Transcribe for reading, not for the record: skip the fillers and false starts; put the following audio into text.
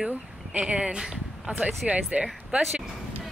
And I'll talk to you guys there. Bless you.